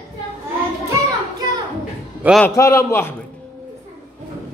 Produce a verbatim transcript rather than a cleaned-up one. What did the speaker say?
كرم كرم. آه كرم وأحمد.